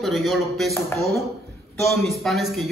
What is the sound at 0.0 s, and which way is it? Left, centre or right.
A man's voice, centre.